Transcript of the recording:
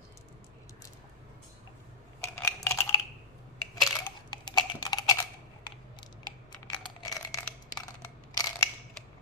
(no speech)